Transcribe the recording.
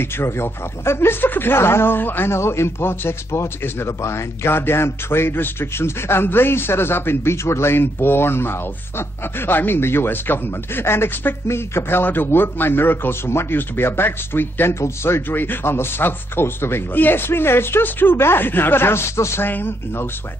Nature of your problem. Mr. Capella. I know. Imports, exports, isn't it a bind? Goddamn trade restrictions. And they set us up in Beechwood Lane, Bournemouth. I mean the U.S. government. And expect me, Capella, to work my miracles from what used to be a backstreet dental surgery on the south coast of England. Yes, we know. It's just too bad. Now, just the same, no sweat.